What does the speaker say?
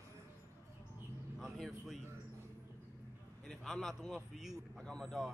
I'm here for you. And if I'm not the one for you, I got my dog.